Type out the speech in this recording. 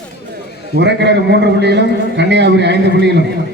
உரக்கிணறு 3 புள்ளிகளும், கன்னியாகுமரி 5 புள்ளிகளும்.